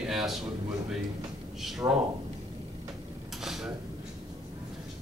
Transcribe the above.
Acid would be strong. Okay?